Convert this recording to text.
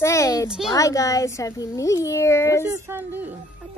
Said bye guys, happy New Year's. What you trying to do?